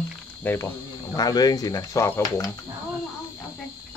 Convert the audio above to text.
ได้บ่ มาเลยจังซี่นะ ชอบครับผม เอา เอา เอาไป